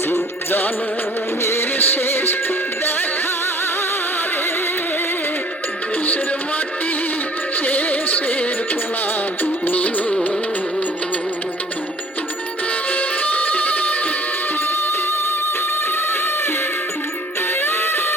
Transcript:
জনমের শেষ দেখা রে, দেশের মাটি শেষের প্রণাম নিও।